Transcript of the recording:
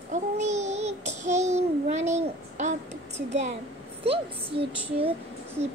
Ollie came running up to them. "Thanks, you two," he